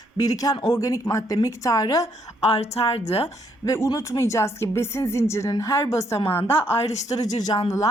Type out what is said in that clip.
Biriken organik madde miktarı artardı ve unutmayacağız ki besin zincirinin her basamağında ayrıştırıcı canlılar